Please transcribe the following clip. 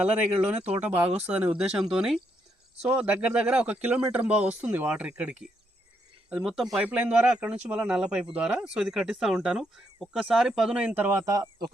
నల్లరేగడిలోనే తోట బాగా వస్తుందనే ఉద్దేశంతో. సో దగ్గర దగ్గర 1 కిలోమీటర్ బాగా వస్తుంది వాటర్ ఇక్కడికి. అది మొత్తం పైప్ లైన్ ద్వారా అక్కడ నుంచి మళ్ళీ నల్ల పైపు ద్వారా. సో ఇది కట్టిస్తూ ఉంటాను. ఒక్కసారి పదునైన తర్వాత ఒక